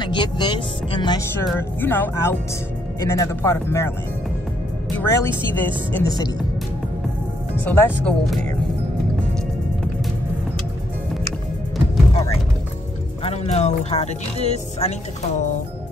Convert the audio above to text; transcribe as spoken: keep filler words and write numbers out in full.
Get this unless you're, you know, out in another part of Maryland. You rarely see this in the city. So let's go over there. All right. I don't know how to do this. I need to call.